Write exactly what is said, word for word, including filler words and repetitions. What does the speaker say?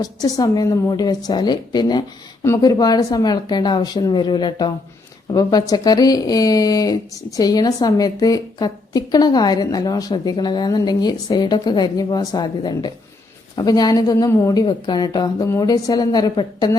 കുറച്ച് സമയം ഒന്ന് മൂടി വെച്ചാൽ പിന്നെ നമുക്കൊരുപാട് സമയം ഇളക്കേണ്ട ആവശ്യമൊന്നും വരില്ല കേട്ടോ. അപ്പോൾ പച്ചക്കറി ചെയ്യണ സമയത്ത് കത്തിക്കണ കാര്യം നല്ലോണം ശ്രദ്ധിക്കണം, അല്ലാന്നുണ്ടെങ്കിൽ സൈഡൊക്കെ കരിഞ്ഞു പോകാൻ സാധ്യത ഉണ്ട്. അപ്പോൾ ഞാനിതൊന്ന് മൂടി വെക്കുകയാണ് കേട്ടോ. അത് മൂടി വെച്ചാൽ എന്താ പറയുക, പെട്ടെന്ന്.